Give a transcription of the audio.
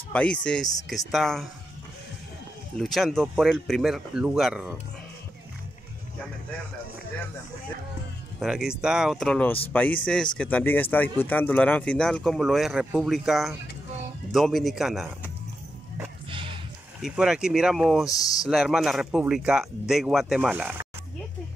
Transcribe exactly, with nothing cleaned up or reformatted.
Países que está luchando por el primer lugar. Por aquí está otro de los países que también está disputando la gran final, como lo es República Dominicana. Y por aquí miramos la hermana República de Guatemala.